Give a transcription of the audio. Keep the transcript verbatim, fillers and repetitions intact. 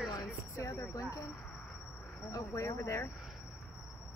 Ones. See how they're blinking? Oh, way over there.